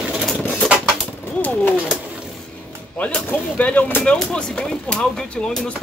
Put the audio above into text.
Olha como o Belial não conseguiu empurrar o Guilty Long nos